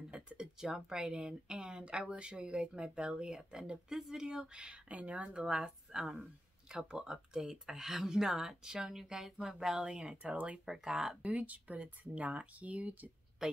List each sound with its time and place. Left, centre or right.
0.1 s a sound: right
0.6 s a woman's voice: centre
5.6 s a woman's voice: centre; by 10.6 s right
10.6 s a woman's voice: centre
11.2 s speech: right
13.4 s a woman's voice: centre